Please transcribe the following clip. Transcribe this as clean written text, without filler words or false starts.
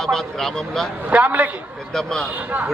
గ్రామంలో ఫ్యామిలీకి పెద్దమ్మ.